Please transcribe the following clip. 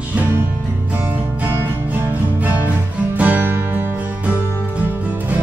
(no speech)